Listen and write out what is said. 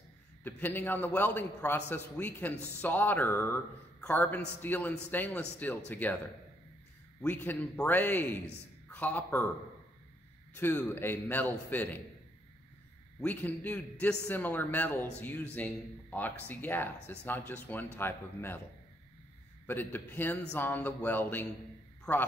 Depending on the welding process, we can solder carbon steel and stainless steel together. We can braze copper to a metal fitting. We can do dissimilar metals using oxygas. It's not just one type of metal, but it depends on the welding process.